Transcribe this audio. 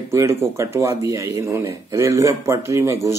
पेड़ को कटवा दिया इन्होंने, रेलवे पटरी में घुस।